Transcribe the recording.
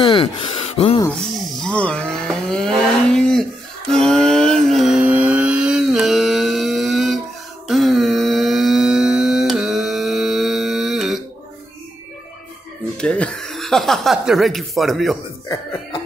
Okay? They're making fun of me over there.